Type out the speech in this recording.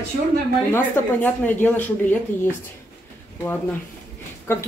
У нас-то, понятное дело, что билеты есть. Ладно. Как